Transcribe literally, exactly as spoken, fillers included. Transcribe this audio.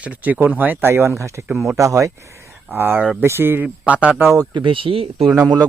একটু চিকন হয়, তাইওয়ান ঘাসটা একটু মোটা হয়, আর বেশি পাতাটাও একটু বেশি তুলনামূলক।